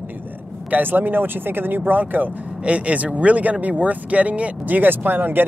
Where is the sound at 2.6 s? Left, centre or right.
Right.